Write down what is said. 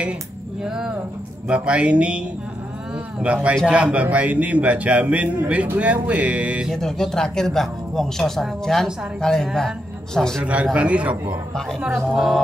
Iya. Bapak ini, Bapak Ija, Bapak ini, Mbah Jamin, wis kuwi wis. Iki terus terakhir Mbah Wongso Sarijan kalih Mbah Wongso Sarijan iki sapa? Pak Eko.